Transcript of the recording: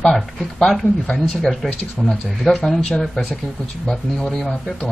एक पार्ट में भी फाइनेंशियल कैरेक्टरिस्टिक्स होना चाहिए। विदाउट फाइनेंशियल पैसे की कुछ बात नहीं हो रही है वहाँ पे, तो।